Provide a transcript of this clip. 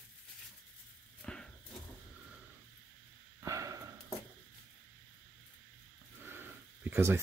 Because I